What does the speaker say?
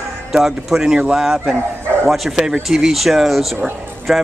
Dog to put in your lap and watch your favorite TV shows or drive.